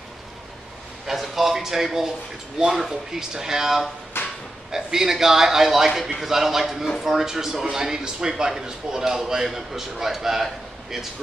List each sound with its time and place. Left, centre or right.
1.0 s speech: centre
4.1 s a sound: left
4.6 s speech: centre